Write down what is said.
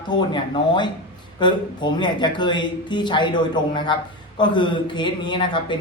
โทษเนี่ยน้อยคือผมเนี่ยจะเคยที่ใช้โดยตรงนะครับ ก็คือเคสนี้นะครับเป็น